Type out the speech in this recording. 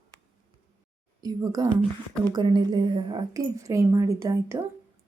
ಇವಾಗ ಒಗ್ಗರಣೆಯಲ್ಲಿ ಹಾಕಿ ಫ್ರೈ ಮಾಡಿದ್ದಾಯಿತು.